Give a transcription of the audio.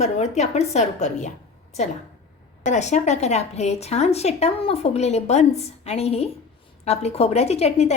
बरोबर ती आपण सर्व करूया. चला तर अशा प्रकारे आपले छानसे टम्म फुगलेले बन्स आणि ही आपली खोबऱ्याची चटणी.